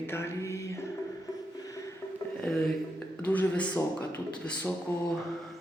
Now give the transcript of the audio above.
Італії. Дуже висока. Тут високо.